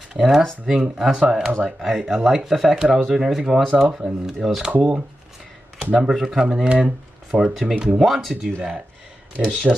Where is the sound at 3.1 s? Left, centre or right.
Centre.